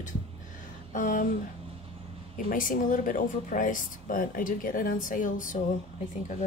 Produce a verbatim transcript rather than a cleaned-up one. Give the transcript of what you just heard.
Um, it might seem a little bit overpriced, but I did get it on sale, so I think I got